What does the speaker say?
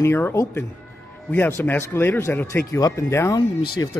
Are open. We have some escalators that'll take you up and down. Let me see if